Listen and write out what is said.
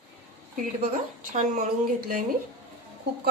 पीठ बघा छान मळून घेतलंय मी. खूप.